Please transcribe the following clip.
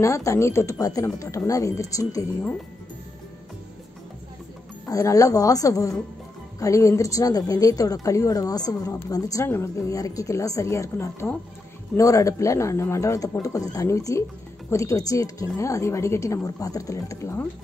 தண்ணி தொட்டு பார்த்து நம்ம தொட்டோம்னா வெந்துருச்சுன்னு தெரியும். அது நல்லா வாசம் வரும். களி வெந்துருச்சுன்னா அந்த வெந்தயத்தோட களியோட வாசம் வரும். அப்படி வந்துச்சுன்னா நம்மளுக்கு இறக்கிக்கலாம் சரியாக இருக்குன்னு அர்த்தம். இன்னொரு அடுப்பில் நான் மண்டவெல்லத்தை போட்டு கொஞ்சம் தண்ணி ஊற்றி கொதிக்க வச்சு இருக்கேங்க. அதை வடிகட்டி நம்ம ஒரு பாத்திரத்தில் எடுத்துக்கலாம்.